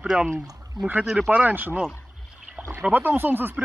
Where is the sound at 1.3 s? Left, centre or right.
Right.